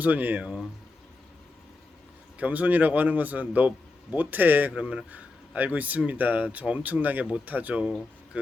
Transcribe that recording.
겸손이에요. 겸손이라고 하는 것은 너 못해 그러면 알고 있습니다. 저 엄청나게 못하죠.